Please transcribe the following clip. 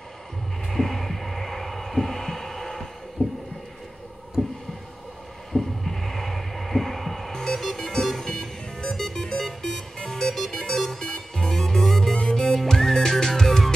(no speech)